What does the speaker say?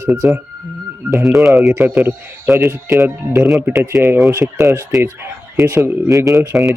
धांडोळा घेतला तर राजसत्तेला धर्मपीठाची आवश्यकता असतेच, हे वेगळं सांगण्याची.